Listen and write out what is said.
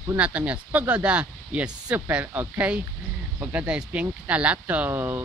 Natomiast pogoda jest super, ok. Pogoda jest piękna, lato.